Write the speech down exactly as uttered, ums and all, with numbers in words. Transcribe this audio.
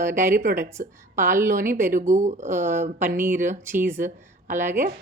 Dairy products, పాలలోని పెరుగు, paneer, cheese, అలాగే.